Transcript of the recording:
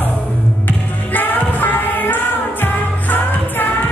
แล้วใครเล่าจะเข้าใจ